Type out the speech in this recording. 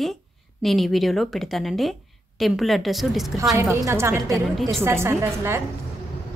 నేను ఈ వీడియోలో పెడతానండి. Temple address description బాక్స్లో పెడతానండి, చూడండి.